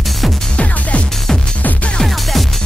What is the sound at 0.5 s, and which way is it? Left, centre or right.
Music, left.